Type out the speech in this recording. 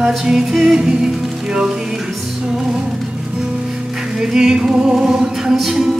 가지들이 여기 있소. 그리고 당신.